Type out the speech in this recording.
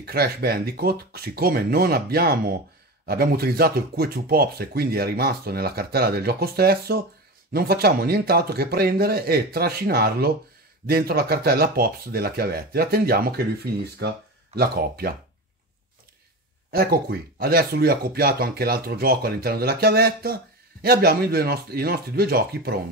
Crash Bandicoot, siccome non abbiamo utilizzato il Q2 Pops e quindi è rimasto nella cartella del gioco stesso, non facciamo nient'altro che prendere e trascinarlo dentro la cartella Pops della chiavetta e attendiamo che lui finisca la copia. Ecco qui, adesso lui ha copiato anche l'altro gioco all'interno della chiavetta e abbiamo i nostri due giochi pronti.